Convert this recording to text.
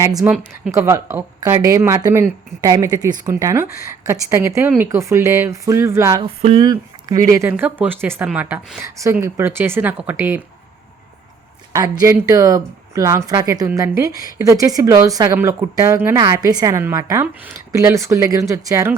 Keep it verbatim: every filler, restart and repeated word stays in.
Maximum ఇంకా ఒక్క day మాత్రమే టైం అయితే తీసుకుంటాను. ఖచ్చితంగా అయితే మీకు full day full vlog full video అయితే కనుక పోస్ట్ చేస్తాను అనమాట. సో ఇంక ఇప్పుడు వచ్చేసి నాకు ఒకటి urgent long frock అయితే ఉందండి. ఇది వచ్చేసి బ్లౌజ్ సగంలో కుట్టగానే ఆపేసాను అనమాట. పిల్లలు స్కూల్ దగ్గర నుంచి వచ్చారు.